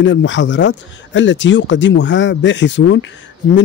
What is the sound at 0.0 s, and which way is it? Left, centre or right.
A man's voice, left.